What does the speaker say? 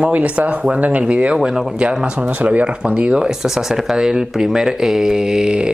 Móvil estaba jugando en el video? Bueno, ya más o menos se lo había respondido. Esto es acerca del primer